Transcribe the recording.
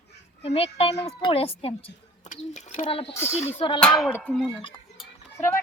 तर मग एक टायमिंगच पोळी असते आमची. स्वराला फक्त केली, स्वराला आवडते म्हणून. श्रवण.